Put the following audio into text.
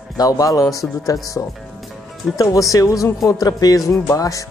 Dá o balanço do teto sol. Então você usa um contrapeso embaixo.